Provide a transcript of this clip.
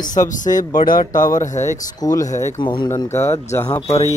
सबसे बड़ा टावर है, एक स्कूल है एक मोहम्मडन का, जहां पर।